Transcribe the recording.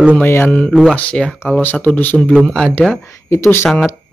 Lumayan luas ya. Kalau satu dusun belum ada, itu sangat